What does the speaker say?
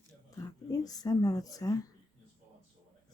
Так, і все ми оце.